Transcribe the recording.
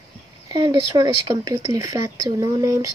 And this one is completely flat too, no names,